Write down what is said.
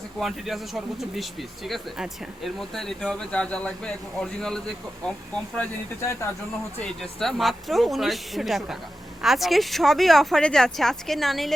Quantity আছে সর্বোচ্চ 20 piece, ঠিক আছে? আচ্ছা। এর মধ্যে নিতে হবে যার যা লাগবে। এখন অরিজিনাল যে কম প্রাইসে নিতে চায় তার জন্য হচ্ছে এই ড্রেসটা। মাত্র 1900 টাকা। আজকে সবই অফারে যাচ্ছে, আজকে না নিলে।